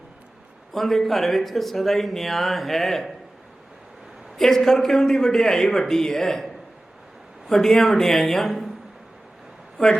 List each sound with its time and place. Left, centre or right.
0.7 s speech: centre
4.4 s a man's voice: centre
9.7 s speech: centre